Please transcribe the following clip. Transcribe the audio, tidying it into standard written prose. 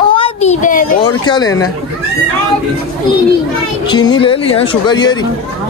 और भी। और क्या लेना है? चीनी ले लिया, शुगर ये रही।